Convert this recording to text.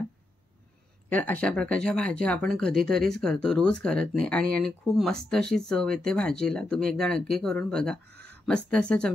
तर अशा प्रकारच्या भाज्या आपण कधीतरीच करतो, रोज करत नाही. आणि खूप मस्त अशी चव येते भाजीला. तुम्ही एकदा नक्की करून बघा. मस्त असं.